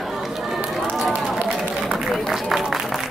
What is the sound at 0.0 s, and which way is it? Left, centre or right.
Run, centre.